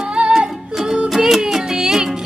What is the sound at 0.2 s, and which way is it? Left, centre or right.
Music, right.